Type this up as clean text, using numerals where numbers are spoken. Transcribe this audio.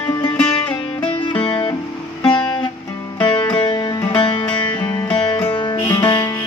(no speech)